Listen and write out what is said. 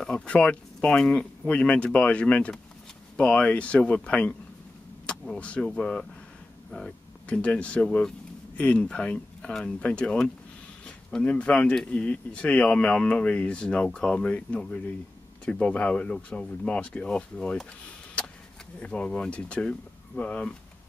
I've tried buying, what you're meant to buy is you're meant to buy silver paint or silver, condensed silver in paint and paint it on. I never found it. You see, I mean, I'm not really, this is an old car, I'm not really too bothered how it looks. I would mask it off if I wanted to. But